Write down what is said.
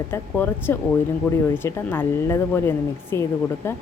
കുറച്ച് ഓയിലും കൂടി ഒഴിച്ചിട്ട് നല്ലതുപോലെ ഒന്ന് മിക്സ് ചെയ്ത് കൊടുക്കുക.